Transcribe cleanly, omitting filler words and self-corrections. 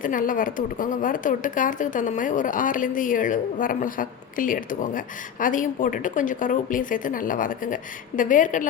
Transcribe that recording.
நல்லா வறுத்து விட்டுக்கோங்க. வறுத்து விட்டு காரத்துக்கு தகுந்த மாதிரி ஒரு 6லேருந்து 7 வரமிளகா கிள்ளி எடுத்துக்கோங்க. அதையும் போட்டுட்டு கொஞ்சம் கருவேப்பிலையும் சேர்த்து நல்லா வதக்குங்க. இந்த வேர்க்கடலை.